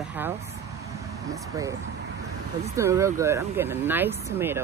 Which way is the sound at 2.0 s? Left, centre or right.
Right.